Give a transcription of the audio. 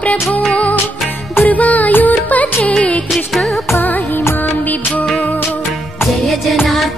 പ്രഭോ ഗുരുവായൂർപതേ കൃഷ്ണ പാഹി മാം വിഭോ. ജയ.